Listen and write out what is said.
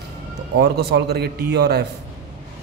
तो और को सॉल्व करेंगे टी और एफ।